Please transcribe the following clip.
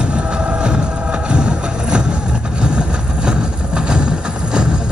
(no speech)